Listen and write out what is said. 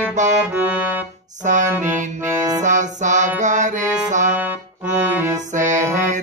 बाबू, सा नी नी सा सा गा रे सा, कोई शहर।